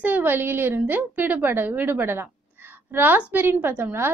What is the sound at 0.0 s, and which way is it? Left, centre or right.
A woman's voice, right.